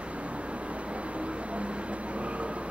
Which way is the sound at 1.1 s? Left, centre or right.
Right.